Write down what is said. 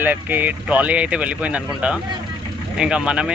వీళ్ళకి ట్రాలీ అయితే వెళ్ళిపోయింది అనుకుంటా. ఇంకా మనమే.